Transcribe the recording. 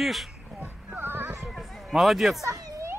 Молодец.